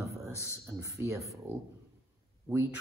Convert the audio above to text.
Nervous and fearful, we